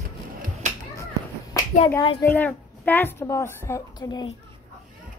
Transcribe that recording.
Yeah, guys, they got a basketball set today.